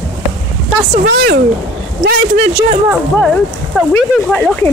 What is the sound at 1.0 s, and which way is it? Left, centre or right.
Speech, right.